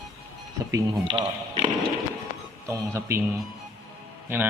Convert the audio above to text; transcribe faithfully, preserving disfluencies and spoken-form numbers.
สปริงผมก็ ตรงสปริง เนี่ยนะ